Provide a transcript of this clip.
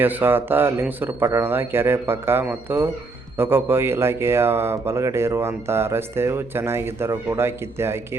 ಸ್ವಾಗತ. ಲಿಂಗಸೂರು ಪಟ್ಟಣದ ಕೆರೆ ಪಕ್ಕ ಮತ್ತು ಲೋಕೋಪಯೋಗಿ ಇಲಾಖೆಯ ಬಲಗಡೆ ಇರುವಂತ ರಸ್ತೆಯು ಚೆನ್ನಾಗಿದ್ದರೂ ಕೂಡ ಕಿತ್ತಿ ಹಾಕಿ.